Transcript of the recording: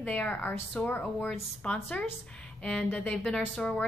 They are our SOAR Awards sponsors, and they've been our SOAR Awards